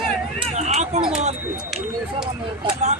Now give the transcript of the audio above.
రాకుండా పోవాలి.